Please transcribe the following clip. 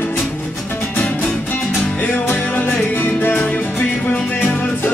And when I lay you down, your feet will never touch.